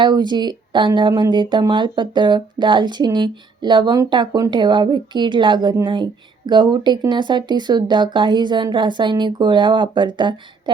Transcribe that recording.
त्याऐवजी तांदळामध्ये तमालपत्र, दालचिनी, लवंग टाकून ठेवावे, कीड लागत नाही. गहू टिकण्यासाठी सुद्धा काही जण रासायनिक गोळ्या वापरतात.